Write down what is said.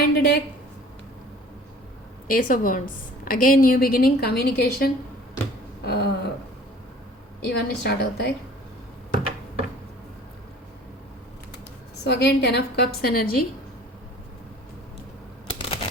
And deck, Ace of Wands. Again new beginning, communication, ఇవన్నీ start అవుతాయి. So again Ten of Cups energy.